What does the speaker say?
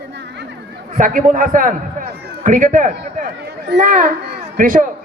Shakibul Hasan cricketer? না। কৃষক?